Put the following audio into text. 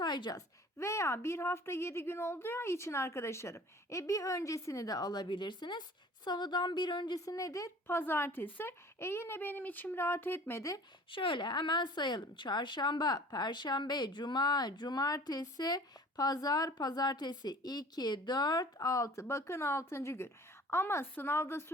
Sayacağız. Veya bir hafta 7 gün olduğu için arkadaşlarım. Bir öncesini de alabilirsiniz. Salıdan bir öncesi nedir? Pazartesi. Yine benim içim rahat etmedi. Şöyle hemen sayalım. Çarşamba, perşembe, cuma, cumartesi, pazar, pazartesi. 2, 4, 6. Bakın 6. gün. Ama sınavda